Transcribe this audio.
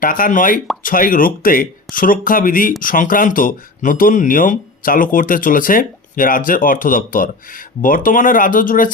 টাকা ৯-৬ রুখতে সুরক্ষা বিধি সংক্রান্ত নতুন নিয়ম চালু করতে চলেছে রাজ্যের অর্থ দপ্তর। বর্তমানে রাজ্য জুড়ে।